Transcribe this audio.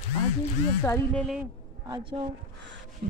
आ जाइए, अफ्तारी ले लें, आ जाओ।